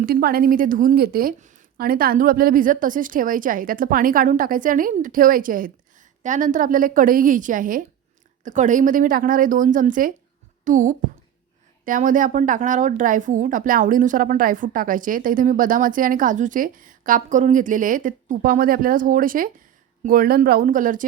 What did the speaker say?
2-3 पाण्याने मी ते धुवून घेते आणि तांदूळ आपल्याला भिजत तसेच ठेवायचे आहे, त्यातलं पाणी काढून टाकायचे आणि ठेवायचे आहेत. त्यानंतर आपल्याला एक कढई घ्यायची आहे. तर कढईमध्ये मी टाकणार आहे 2 चमचे तूप. त्यामध्ये आपण टाकणार आहोत ड्रायफ्रूट. आपल्या आवडीनुसार आपण ड्रायफ्रूट टाकायचे. तर इथे मी बदामाचे आणि काजूचे काप करून घेतलेले आहे. ते तुपामध्ये आपल्याला थोडेसे गोल्डन ब्राऊन कलरचे.